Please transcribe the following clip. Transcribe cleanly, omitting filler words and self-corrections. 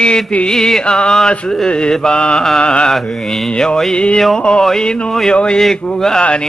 てあすばよいよいのよいくがに。